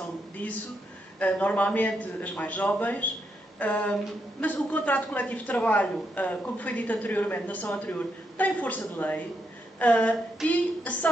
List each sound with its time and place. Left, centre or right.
1.2 s speech: left